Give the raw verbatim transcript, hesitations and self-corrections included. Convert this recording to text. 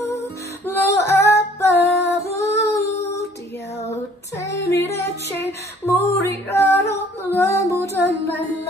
လိုအပ်ပါဘူးတရားထဲနေတဲ့ချိန်မိုးရတော့လမ်းပေါ်တနိုင်။